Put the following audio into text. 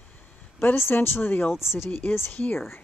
But essentially the old city is here.